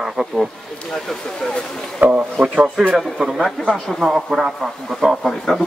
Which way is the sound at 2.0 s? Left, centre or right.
Right.